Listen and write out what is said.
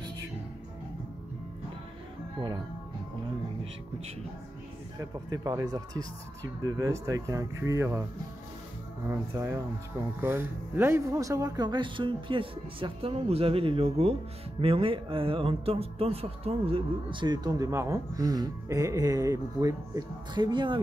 Costume. Voilà, donc là on est chez Gucci. C'est très porté par les artistes, ce type de veste avec un cuir à l'intérieur, un petit peu en col. Là, il faut savoir qu'on reste sur une pièce. Certainement, vous avez les logos, mais on est en ton sur ton, c'est des tons des marrons. Et vous pouvez être très bien.